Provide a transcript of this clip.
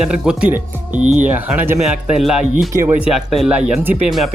ಜನರಿಗೆ ಗೊತ್ತಿದೆ, ಈ ಹಣ ಜಮೆ ಆಗ್ತಾ ಇಲ್ಲ, eKYC ಆಗ್ತಾ ಇಲ್ಲ, NCPM app.